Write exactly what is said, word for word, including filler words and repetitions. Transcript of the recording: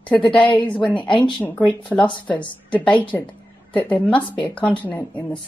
To the days when the ancient Greek philosophers debated that there must be a continent in the